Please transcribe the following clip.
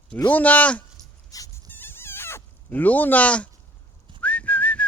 Luna! Luna!